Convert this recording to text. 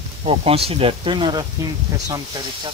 O consider tânără, fiindcă s-a împerecheat.